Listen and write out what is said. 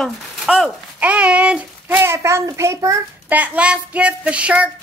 Oh, and hey, I found the paper. That last gift, the shark.